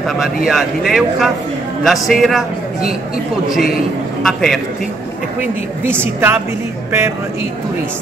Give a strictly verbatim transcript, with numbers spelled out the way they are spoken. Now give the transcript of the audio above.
Maria di Leuca, la sera gli ipogei aperti e quindi visitabili per i turisti.